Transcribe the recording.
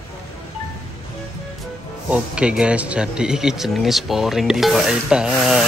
Oke guys, jadi iki jenenge sporing tiba ta.